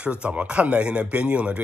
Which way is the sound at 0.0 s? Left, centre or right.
Right.